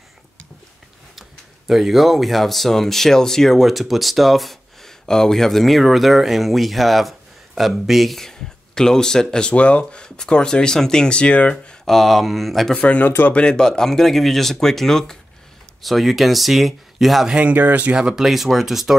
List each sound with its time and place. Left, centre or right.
1.7 s speech: centre
11.5 s speech: centre
12.7 s speech: left; by 17.3 s centre
17.4 s speech: right
17.9 s speech: centre
18.2 s speech: centre